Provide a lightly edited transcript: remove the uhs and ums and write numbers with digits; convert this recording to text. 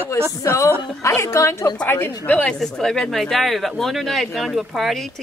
Was so, I had gone to a party, I didn't realize this till I read my diary, but Lorna and I had gone to a party.